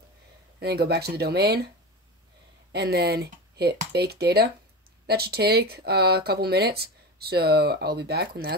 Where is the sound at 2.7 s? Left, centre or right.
Right.